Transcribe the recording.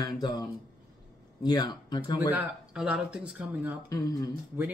And yeah, I can't wait. We got a lot of things coming up. We